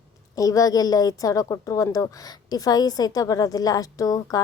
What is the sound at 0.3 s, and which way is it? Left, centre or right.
A woman's voice, left.